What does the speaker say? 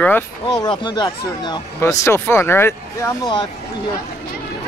Rough? Oh, rough. My back's hurt now. But it's still fun, right? Yeah, I'm alive. We here.